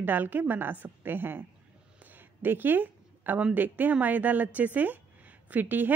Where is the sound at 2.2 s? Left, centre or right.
Right.